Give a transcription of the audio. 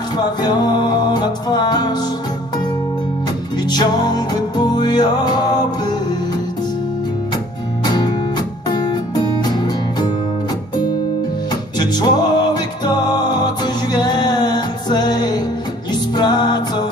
Zakrwawiona twarz i ciągły bój o byt. Czy człowiek to coś więcej niż spracowanie?